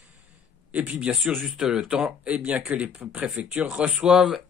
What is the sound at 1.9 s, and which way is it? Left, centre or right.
Speech, centre.